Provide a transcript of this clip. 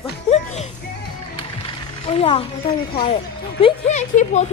Oh yeah, I gotta be quiet. We can't keep looking.